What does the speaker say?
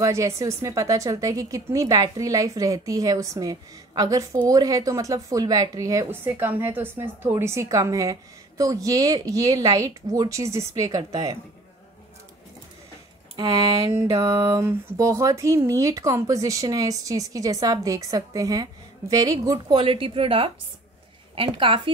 जैसे उसमें पता चलता है कि कितनी बैटरी लाइफ रहती है उसमें। अगर 4 है तो मतलब फुल बैटरी है, उससे कम है तो उसमें थोड़ी सी कम है। तो ये लाइट वो चीज़ डिस्प्ले करता है। एंड बहुत ही नीट कॉम्पोजिशन है इस चीज़ की, जैसा आप देख सकते हैं। Very good quality products and काफ़ी।